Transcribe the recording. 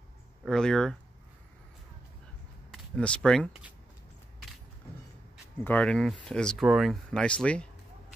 Earlier in the spring. Garden is growing nicely.